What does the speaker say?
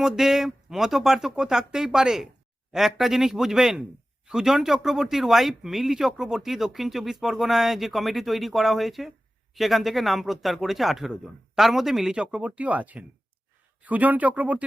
মধ্যে মত পার্থক্য থাকতেই পারে। একটা জিনিস বুঝবেন, সুজন চক্রবর্তীর ওয়াইফ মিলি চক্রবর্তী দক্ষিণ 24 পরগনায় যে কমিটি তৈরি করা হয়েছে সেখান থেকে নাম প্রত্যাহার করেছে 18 জন, তার মধ্যে মিলি চক্রবর্তীও আছেন। সুজন চক্রবর্তীর।